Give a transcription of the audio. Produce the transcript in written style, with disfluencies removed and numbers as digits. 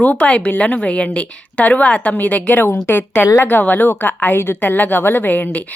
రూపాయి బిళ్ళను వేయండి. తరువాత మీ దగ్గర ఉంటే తెల్లగవ్వలు ఒక 5 తెల్లగవ్వలు వేయండి.